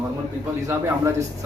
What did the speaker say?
Normal people হিসাবে আমরা যে।